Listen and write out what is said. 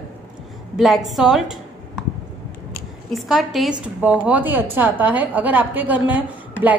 Black salt. इसका test बहुत ही अच्छा आता है। अगर आपके घर में ब्लैक